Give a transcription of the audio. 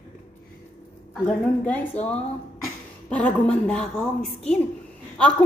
Ganun guys, oh. Para gumanda ako ang skin. Ako.